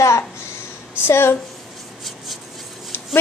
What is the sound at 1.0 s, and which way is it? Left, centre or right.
Speech, left.